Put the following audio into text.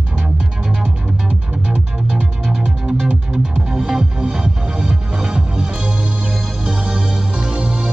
(no speech)